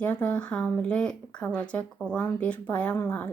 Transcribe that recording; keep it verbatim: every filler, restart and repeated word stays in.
Ya da hamile kalacak olan bir bayanla.